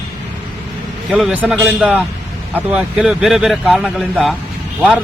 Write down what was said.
ಕೆಲವು ವ್ಯಸನಗಳಿಂದ ಅಥವಾ ಕೆಲವು ಬೇರೆ ಬೇರೆ ಕಾರಣಗಳಿಂದ ವಾರದ.